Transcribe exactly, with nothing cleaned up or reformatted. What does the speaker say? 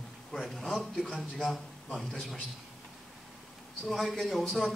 来られたなっていう感じが、まあ、いたしました。その背景にはおそらく。